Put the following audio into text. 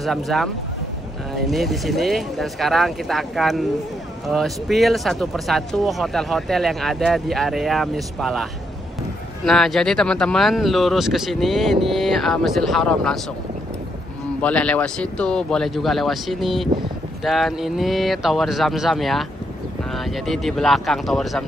Zam-Zam. Nah, ini di sini, dan sekarang kita akan spill satu persatu hotel-hotel yang ada di area Misfalah. Nah, jadi teman-teman lurus ke sini, ini Masjidil Haram langsung. Boleh lewat situ, boleh juga lewat sini. Dan ini Tower Zam-Zam ya. Nah, jadi di belakang Tower Zam.